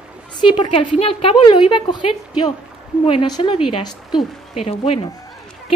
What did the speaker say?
Sí, porque al fin y al cabo lo iba a coger yo. Bueno, eso lo dirás tú, pero bueno. Que